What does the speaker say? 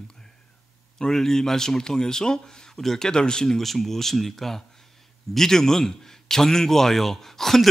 거예요. 오늘 이 말씀을 통해서 우리가 깨달을 수 있는 것이 무엇입니까? 믿음은 견고하여 흔들